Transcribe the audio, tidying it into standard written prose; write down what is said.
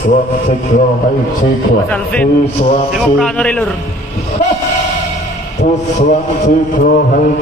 1 6 4 8 6 Mas Alvin, 2 1 2 Simo Prano Rilur. 2 1 2 4 8.